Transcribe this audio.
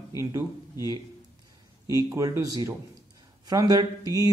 Into A equal to 0. From that T.